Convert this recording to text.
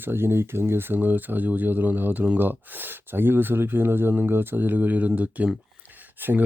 자신의 경계성을 좌지우지하도록 놔두는가, 자기 의사를 표현하지 않는가, 자제력을 잃은 느낌, 생각.